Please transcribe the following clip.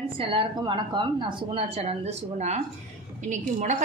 Friends எல்லாருக்கும் வணக்கம். நான் சுகுணா சரண் சுகுணா. இன்றைக்கி.